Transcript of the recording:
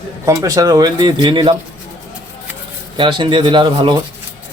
কম্প্রেসারের oil দিয়ে ধুয়ে নিলাম, কেরোসিন দিয়ে দিলে আরও ভালো।